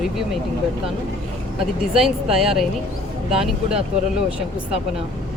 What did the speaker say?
Review meeting పెడతాను. అది designs తయారైన దానికి కూడా త్వరలో శంకుస్థాపన.